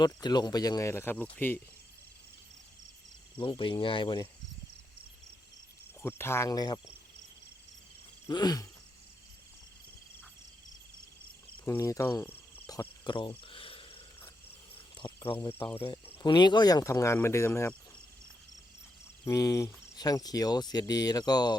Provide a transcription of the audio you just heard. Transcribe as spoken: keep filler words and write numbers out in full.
รถจะลงไปยังไงล่ะครับ ลูกพี่ ลงไปง่ายป่ะเนี่ย ขุดทางเลยครับ พรุ่งนี้ต้องถอดกรอง ถอดกรองไปเป่าด้วย พรุ่งนี้ก็ยังทำงานเหมือนเดิมนะครับ มีช่างเขียวเสียดีแล้วก็